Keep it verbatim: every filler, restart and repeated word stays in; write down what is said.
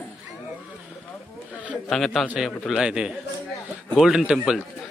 தங்கத்தால் செய்யப்பட்டுள்ள இது கோல்டன் டெம்பிள்.